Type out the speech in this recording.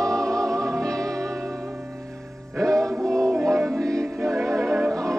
E moani ke.